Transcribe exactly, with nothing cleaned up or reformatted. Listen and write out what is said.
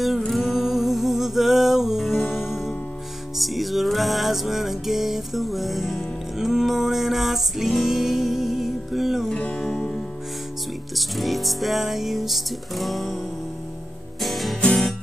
Rule the world. Seas would rise when I gave the word. In the morning I sleep alone. Sweep the streets that I used to own.